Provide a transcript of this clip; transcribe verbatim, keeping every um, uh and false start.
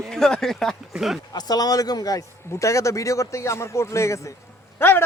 আসসালামু আলাইকুম গাইস, ভুট্টা খেতে ভিডিও করতে গিয়ে আমার কোট লেগে গেছে। এই বেটা।